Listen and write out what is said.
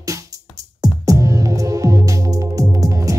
(no speech)